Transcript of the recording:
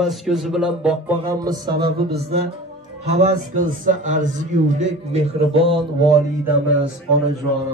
Ko'zi bilan boqmaganmiz, sababi bizni havas qilsa arzigulik mehribon volidamiz, onajonim.